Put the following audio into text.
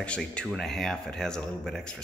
Actually 2.5. It has a little bit extra